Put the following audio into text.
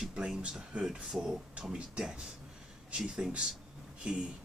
She blames the Hood for Tommy's death. She thinks he